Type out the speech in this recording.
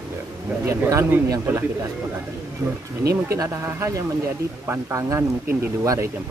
Kemudian kanun yang telah kita sepakati. Ini mungkin ada hal-hal yang menjadi pantangan mungkin di luar dari.